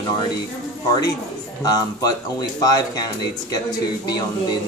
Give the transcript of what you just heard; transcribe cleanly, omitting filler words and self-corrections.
Minority party, but only 5 candidates get to be on the